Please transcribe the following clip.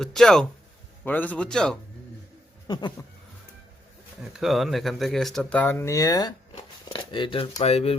বুঝছো? বড় কিছু বুঝছো? এখন এখান থেকে এক্সট্রা তার নিয়ে এইটার পাইপের।